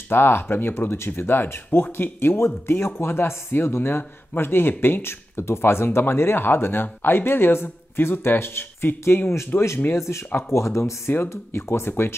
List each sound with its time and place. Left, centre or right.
0.1 s speech: left